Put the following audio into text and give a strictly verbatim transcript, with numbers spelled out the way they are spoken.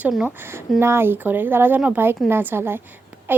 জন্য না ই করে, তারা যেন বাইক না চালায়।